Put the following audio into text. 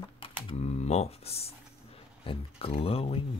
Moths and glowing.